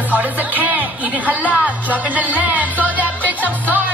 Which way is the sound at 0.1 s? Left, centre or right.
Right.